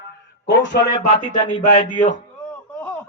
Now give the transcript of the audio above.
কৌশলে বাতিটা নিবায় দিও।